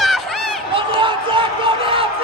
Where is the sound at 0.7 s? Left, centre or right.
Centre.